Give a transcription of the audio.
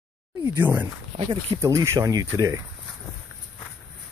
What are you doing? I got to keep the leash on you today.